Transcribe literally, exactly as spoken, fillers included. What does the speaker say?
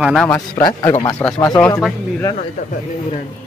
Mana Mas Pras? Ayo kok Mas Pras, Mas Oh, sini. sembilan kok itu gak mingguan.